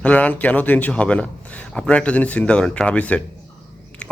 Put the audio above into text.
তাহলে রান কেন 300 হবে না? আপনারা একটা জিনিস চিন্তা করেন, ট্রাভিস হেড।